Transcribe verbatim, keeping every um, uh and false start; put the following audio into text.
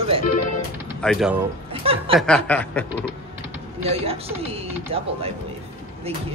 I don't. No, you actually doubled, I believe. I think you.